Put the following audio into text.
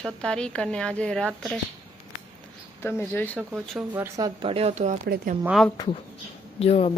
6 તારીખ અને આજે રાત્રે તમે જોઈ શકો છો વરસાદ પડ્યો તો આપણે ત્યાં માવઠું જો.